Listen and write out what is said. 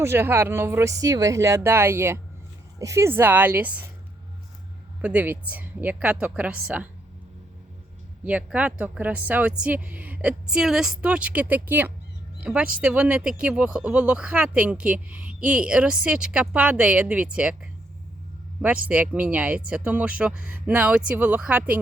Дуже гарно в росі виглядає фізаліс. Подивіться, яка то краса. Яка то краса. Оці листочки такі, бачите, вони такі волохатенькі, і росичка падає, дивіться, як. Бачите, як міняється. Тому що на оці волохатенькі.